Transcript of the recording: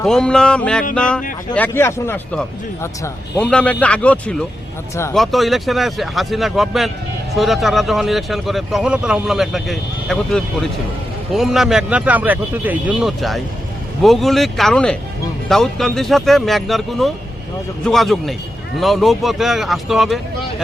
হোমনা মেঘনা একই আসনে আসতে হবে। আচ্ছা। হোমনা মেঘনা আগেও ছিল। আচ্ছা। গত ইলেকশনে হাসিনা গভর্নমেন্ট স্বৈরাচাররা যখন ইলেকশন করে তখনও তারা হোমনা মেঘনাকে একত্রিত করেছিল। হোমনা মেঘনাটা আমরা একত্রিত এই জন্য চাই, ভৌগোলিক কারণে দাউদকান্দির সাথে মেঘনার কোনো যোগাযোগ নেই, নৌপথে আসতে হবে।